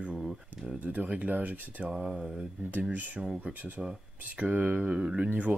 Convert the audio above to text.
ou de réglage, etc., d'émulsion ou quoi que ce soit, puisque le niveau